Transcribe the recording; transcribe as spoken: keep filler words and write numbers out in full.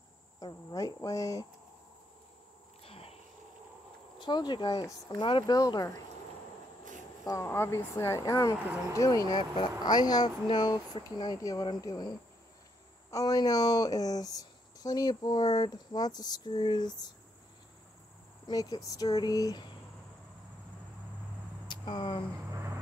the right way. I told you guys, I'm not a builder. Well, obviously I am because I'm doing it, but I have no freaking idea what I'm doing. All I know is plenty of board, lots of screws, make it sturdy. Um,